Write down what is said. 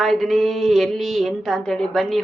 ಇದ್ದೀನಿ. ಎಲ್ಲಿ ಎಂತ ಅಂತೇಳಿ ಬನ್ನಿ.